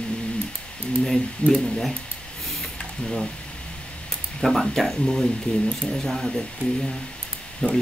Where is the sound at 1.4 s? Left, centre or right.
Left.